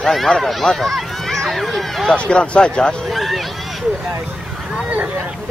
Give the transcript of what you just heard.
Hey, Marco, Marco. Josh, get on side, Josh.